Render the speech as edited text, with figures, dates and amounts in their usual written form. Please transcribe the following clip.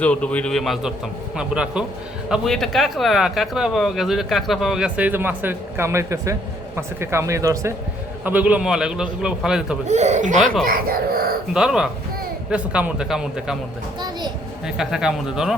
ডুবিয়ে ডুবিয়ে মাছ ধরতাম। আবু রাখো। আবু এটা কাঁকড়া, কাঁকড়া পাওয়া গেছে, এটা কাঁকড়া পাওয়া গেছে। এই যে মাছে কামড়াইতেছে, মাছকে কামড়িয়ে ধরছে। আবু এগুলো ময়লা, এগুলো এগুলো ফালাই দিতে হবে। তুমি ভয় পাও? ধরবা? দেখছো কামড় দে, কামড় দে, কামড় দে। এই কাঁকড়া কামড় দে, ধরো।